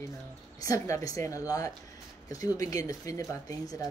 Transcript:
You know, it's something I've been saying a lot because people have been getting offended by things that I've